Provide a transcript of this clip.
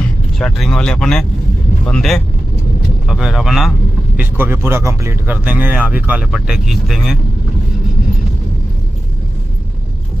Shuttering वाले अपने बंदे, तो फिर अपना इसको भी पूरा कंप्लीट कर देंगे, यहाँ भी काले पट्टे खींच देंगे।